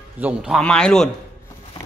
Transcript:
Dùng thoải mái luôn.